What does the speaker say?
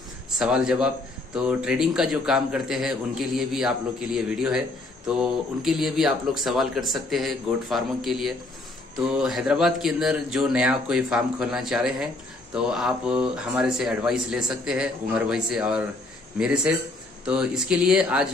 सवाल जवाब। तो ट्रेडिंग का जो काम करते हैं उनके लिए भी आप लोग के लिए वीडियो है, तो उनके लिए भी आप लोग सवाल कर सकते हैं गोट फार्मिंग के लिए। तो हैदराबाद के अंदर जो नया कोई फार्म खोलना चाह रहे हैं तो आप हमारे से एडवाइस ले सकते हैं, उमर भाई से और मेरे से। तो इसके लिए आज।